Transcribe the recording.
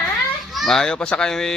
Maayo pa sa kay.